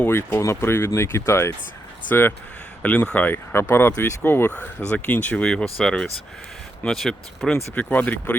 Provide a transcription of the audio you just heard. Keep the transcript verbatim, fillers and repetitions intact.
Повнопривідний китаєць. Це Лінхай. Апарат військових, закінчили його сервіс. Значить, в принципі, квадрик.